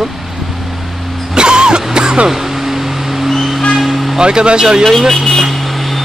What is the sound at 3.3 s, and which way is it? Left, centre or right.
Vehicle, centre.